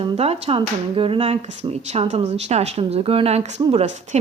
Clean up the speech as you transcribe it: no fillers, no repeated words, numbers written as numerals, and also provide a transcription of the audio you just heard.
Çantanın görünen kısmı, çantamızın içine açtığımızda görünen kısmı burası.